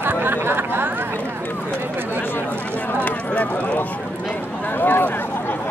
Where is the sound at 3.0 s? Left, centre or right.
Left.